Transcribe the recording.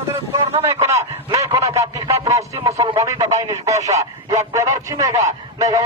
دور نمی‌کنه، می‌کنه که حقیقت راستی مسلمانی در بینش باشه. یک برادر چی می‌گه؟ می‌گه.